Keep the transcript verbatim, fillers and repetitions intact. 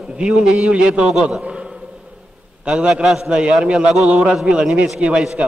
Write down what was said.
В июне-июле этого года, когда Красная Армия на голову разбила немецкие войска.